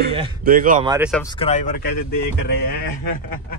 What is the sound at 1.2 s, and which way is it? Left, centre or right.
Speech, centre.